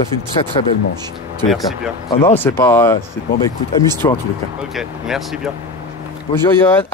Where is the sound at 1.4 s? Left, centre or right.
Centre.